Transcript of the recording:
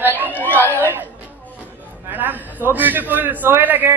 Welcome to Tollywood. Madam, so beautiful, so elegant.